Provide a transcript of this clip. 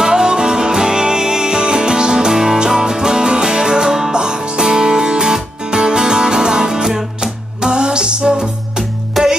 Oh, please don't put me in a box. I dreamt myself.